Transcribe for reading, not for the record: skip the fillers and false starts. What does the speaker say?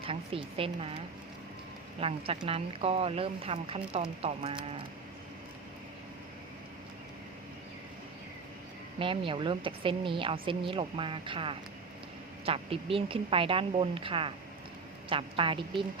ทั้ง4เส้นนะ หลังจากนั้นก็เริ่มทำขั้นตอนต่อมา แม่เหมียวเริ่มจากเส้นนี้เอาเส้นนี้หลบมาค่ะ จับริบบิ้นขึ้นไปด้านบนค่ะ จับปลายริบบิ้น